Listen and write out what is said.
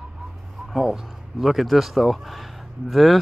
Oh, look at this though. This